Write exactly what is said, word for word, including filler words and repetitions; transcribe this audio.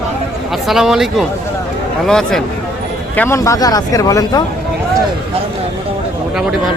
আসসালামু আলাইকুম, ভালো আছেন? কেমন বাজার আজকের বলেন তো? মোটামুটি ভালো।